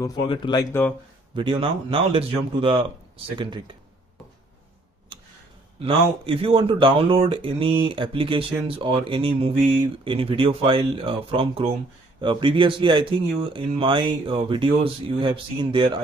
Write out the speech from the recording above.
Don't forget to like the video now. Now let's jump to the second trick. Now if you want to download any applications or any movie, any video file from Chrome, previously I think you in my videos you have seen there.